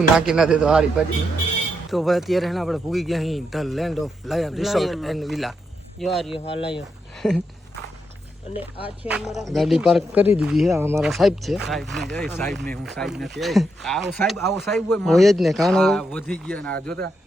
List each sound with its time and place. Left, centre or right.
0.2 s speech: centre
6.3 s speech: centre
6.7 s speech: centre
8.5 s speech: centre